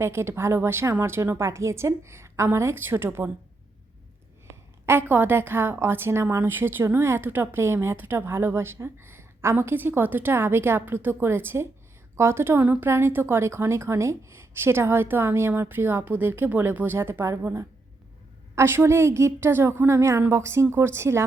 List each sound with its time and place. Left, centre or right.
0.0 s a woman's voice: right
4.9 s a woman's voice: right
12.6 s a woman's voice: right